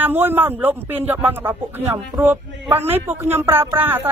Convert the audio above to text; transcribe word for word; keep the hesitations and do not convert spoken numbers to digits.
មួយមករំលោភបំពានយកបឹងរបស់ពួកខ្ញុំ ព្រោះបឹងនេះពួកខ្ញុំប្រើប្រាស់អាស្រ័យ។